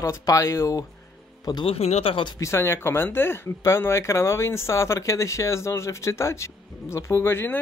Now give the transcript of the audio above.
Odpalił po 2 minutach od wpisania komendy. Pełnoekranowy instalator kiedy się zdąży wczytać? Za pół godziny?